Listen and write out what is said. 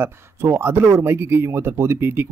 So அதில் ஒரு மைக்குக்கு இவங்க தற்போது பேட்டி.